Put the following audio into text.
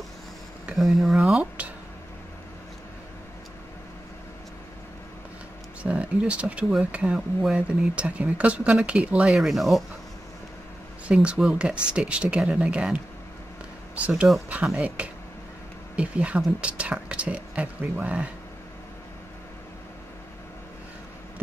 Going around. So you just have to work out where they need tacking, because we're going to keep layering up, things will get stitched again and again. So don't panic if you haven't tacked it everywhere.